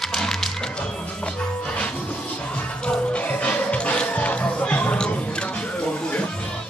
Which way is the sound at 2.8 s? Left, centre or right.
Left.